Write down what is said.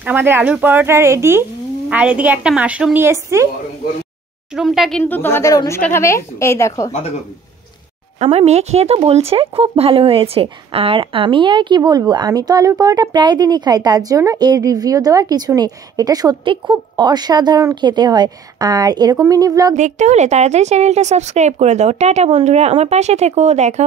আমাদের আলুর পরোটা রেডি। আর এদিকে একটা মাশরুম নিয়ে এসেছি। মাশরুমটা কিন্তু তোমাদের অনুষ্কা খাবে। এই দেখো, আমার মেয়ে খেয়ে তো বলছে খুব ভালো হয়েছে। আর আমি আর কি বলবো, আমি তো আলুর পরোটা প্রায় দিনই খাই, তার জন্য এর রিভিউ দেওয়ার কিছু নেই। এটা সত্যি খুব অসাধারণ খেতে হয়। আর এরকম মিনি ব্লগ দেখতে হলে তাড়াতাড়ি চ্যানেলটা সাবস্ক্রাইব করে দাও। টাটা বন্ধুরা, আমার পাশে থেকো, দেখা।